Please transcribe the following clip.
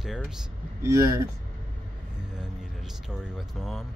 Stairs. Yes. And you did a story with Mom.